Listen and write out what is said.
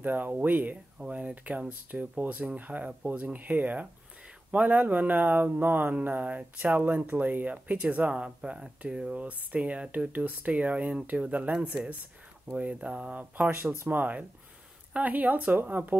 The way when it comes to posing here. While Alvin nonchalantly pitches up to stare into the lenses with a partial smile, he also